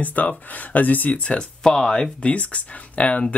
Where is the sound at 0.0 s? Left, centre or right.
Left.